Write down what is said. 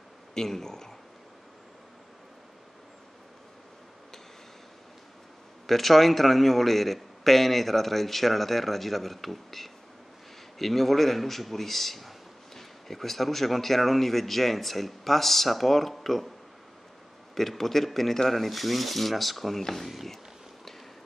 in loro. Perciò entra nel mio volere, penetra tra il cielo e la terra, gira per tutti. Il mio volere è luce purissima e questa luce contiene l'onniveggenza, il passaporto per poter penetrare nei più intimi nascondigli.